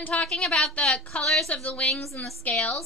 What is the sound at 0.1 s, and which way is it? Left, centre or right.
Speech, centre.